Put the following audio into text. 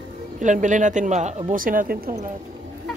Ilan bilhin natin, ma? Ubusin natin to lahat.